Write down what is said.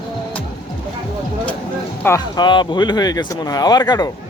আহা, ভুল হয়ে গেছে মনে হয়, আবার কাটো।